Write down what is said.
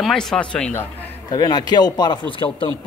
Mais fácil ainda, tá vendo? Aqui é o parafuso que é o tampão.